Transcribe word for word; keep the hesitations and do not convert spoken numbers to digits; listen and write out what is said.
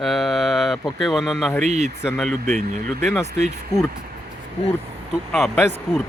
Е, поки воно нагріється на людині. Людина стоїть в курт, в курту, а, без куртки.